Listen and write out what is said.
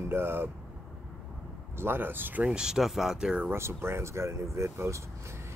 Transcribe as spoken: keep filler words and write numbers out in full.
uh, a lot of strange stuff out there. Russell Brand's got a new vid post.